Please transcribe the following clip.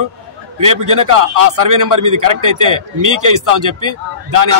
రేపు గనక ఆ సర్వే నెంబర్ మీది కరెక్ట్ అయితే మీకే ఇస్తామని చెప్పి దాని.